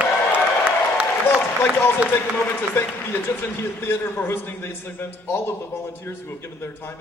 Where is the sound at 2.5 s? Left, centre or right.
Left.